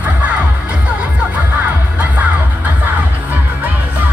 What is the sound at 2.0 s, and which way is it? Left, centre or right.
Music, centre.